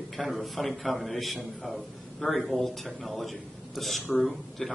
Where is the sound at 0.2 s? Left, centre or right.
Centre.